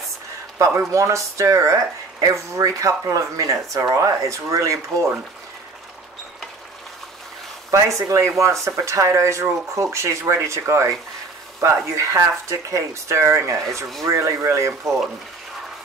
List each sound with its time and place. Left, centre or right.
0.7 s speech: right
7.7 s speech: right